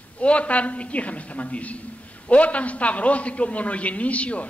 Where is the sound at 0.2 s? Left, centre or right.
Left.